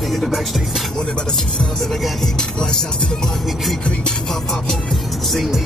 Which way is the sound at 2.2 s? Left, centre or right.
Centre.